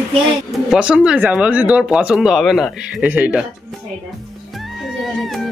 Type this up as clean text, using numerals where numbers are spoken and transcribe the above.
পছন্দ হয়েছে? আমি ভাবছি তোমার পছন্দ হবে না এই সেইটা।